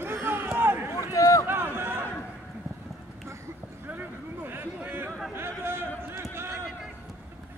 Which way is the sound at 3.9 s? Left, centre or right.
Right.